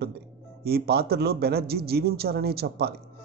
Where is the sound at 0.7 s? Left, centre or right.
Right.